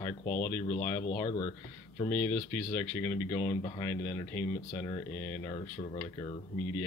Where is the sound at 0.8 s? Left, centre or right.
Centre.